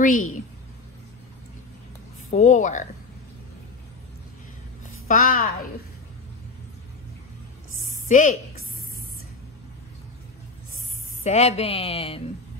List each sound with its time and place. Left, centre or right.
0.0 s speech: left
2.3 s speech: left
5.0 s speech: left
7.9 s a sound: left
11.2 s speech: left